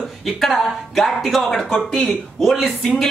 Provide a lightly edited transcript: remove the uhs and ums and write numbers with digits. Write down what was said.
ఇక్కడ గట్టిగా ఒకటి కొట్టి ఓన్లీ సింగిల్.